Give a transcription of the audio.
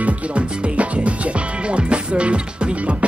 Get on the stage yet. You want the surge? Meet my.